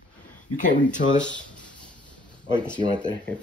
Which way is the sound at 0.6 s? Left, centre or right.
Left.